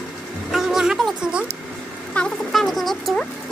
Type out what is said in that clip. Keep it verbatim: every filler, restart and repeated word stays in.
और हम यहाँ पे लिखेंगे, पहले सबसे ऊपर हम लिखेंगे टू।